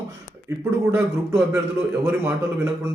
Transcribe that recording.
ఇప్పుడు కూడా గ్రూప్ 2 అభ్యర్థులు ఎవరి మాటలు వినకుండా.